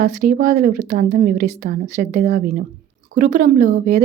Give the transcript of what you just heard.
శ్రీపాదుల వృత్తాంతం వివరిస్తాను, శ్రద్ధగా విను. కురుపురంలో వేద